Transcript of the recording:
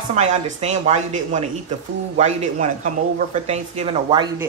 Somebody understand why you didn't want to eat the food, why you didn't want to come over for Thanksgiving, or why you didn't.